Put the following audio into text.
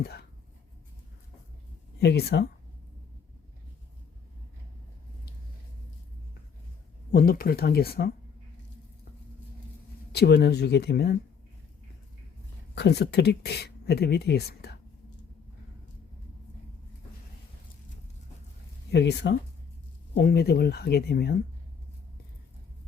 여기서 원로프를 당겨서 집어넣어 주게 되면 constrict 매듭이 되겠습니다. 여기서 옥매듭을 하게 되면.